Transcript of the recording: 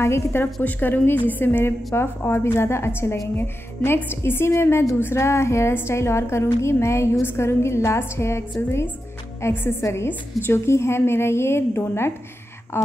आगे की तरफ पुश करूँगी, जिससे मेरे पफ और भी ज़्यादा अच्छे लगेंगे। नेक्स्ट इसी में मैं दूसरा हेयर स्टाइल और करूँगी। मैं यूज़ करूँगी last hair accessories जो कि है मेरा ये डोनट।